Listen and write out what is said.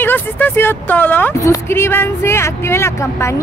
Amigos, esto ha sido todo. Suscríbanse, activen la campanita.